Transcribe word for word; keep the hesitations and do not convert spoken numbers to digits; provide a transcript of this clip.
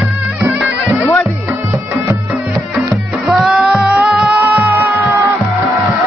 Muovi!